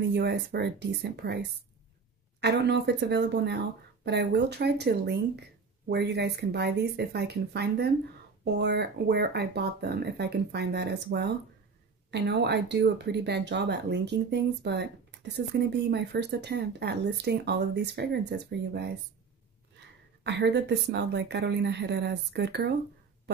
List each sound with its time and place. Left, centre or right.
0.1 s speech: right
2.4 s speech: right
20.2 s speech: right